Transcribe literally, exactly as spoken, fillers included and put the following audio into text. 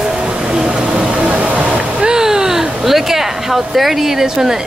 Look at how dirty it is from the